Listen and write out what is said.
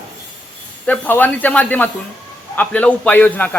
तर फवारणीच्या माध्यमातून आपल्याला उपाययोजना.